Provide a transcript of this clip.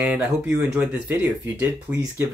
And I hope you enjoyed this video. If you did, please give